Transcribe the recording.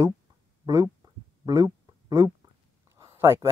Bloop, bloop, bloop, bloop, like that.